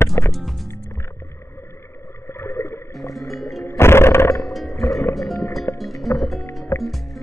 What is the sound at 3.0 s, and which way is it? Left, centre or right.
Music, left.